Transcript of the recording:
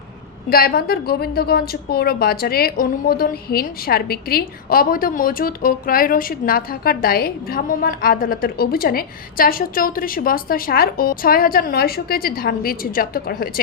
গাইবান্ধার গোবিন্দগঞ্জ পৌর বাজারে অনুমোদনহীন সার বিক্রি, অবৈধ মজুত ও ক্রয় রসিদ না থাকার দায়ে ভ্রাম্যমাণ আদালতের অভিযানে 434 বস্তা সার ও ৬,৯০০ কেজি ধান বীজ জব্দ করা হয়েছে।